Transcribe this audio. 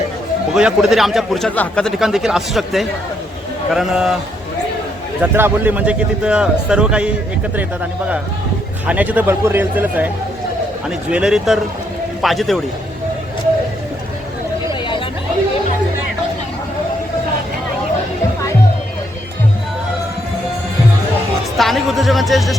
बघूया, कुठेतरी आमच्या पुरुषाचं हक्काचं ठिकाण देखील असू शकते, कारण जत्रा बोलली म्हणजे की तिथं सर्व काही एकत्र येतात. आणि बघा, खाण्याची तर भरपूर रेलचेलच आहे आणि ज्वेलरी तर पाहिजे तेवढी. स्थानिक उद्योजकांचे जे